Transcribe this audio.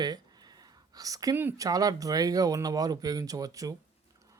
Skin చాలా డ్రైగా ఉన్నవారు ఉపయోగించవచ్చు.